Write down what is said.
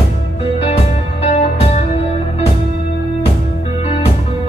(no speech)